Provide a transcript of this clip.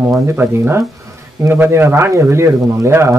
வந்து பார்த்தீங்கன்னா இங்கே பார்த்தீங்கன்னா ராணியை வெளியே எடுக்கணும் இல்லையா?